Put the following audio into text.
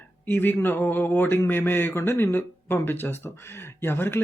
ఈ week voting మేమే వేయకుండా నిన్ను పంపించేస్తాం. ఎవరికి.